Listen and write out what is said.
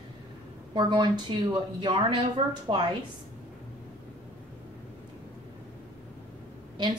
We're going to yarn over twice,